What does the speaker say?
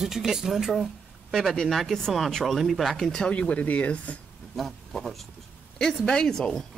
Did you get cilantro? Babe, I did not get cilantro. But I can tell you what it is. Not parsley. It's basil.